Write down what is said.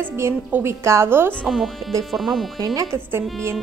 Bien ubicados de forma homogénea, que estén bien.